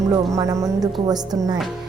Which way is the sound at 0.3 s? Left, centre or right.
Centre.